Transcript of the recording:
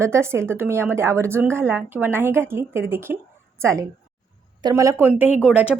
आवडत असेल तर तुम्ही यामध्ये आवर्जून घाला किंवा नाही घातली तरी देखील चालेल. तर मला कोणत्याही गोडाच्या